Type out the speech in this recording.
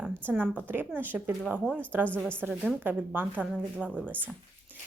Це нам потрібно, щоб під вагою стразова серединка від банта не відвалилася.